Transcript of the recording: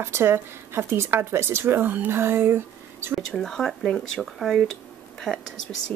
Have to have these adverts. It's real. Oh no. It's rich when the heart blinks, your CloudPet has received.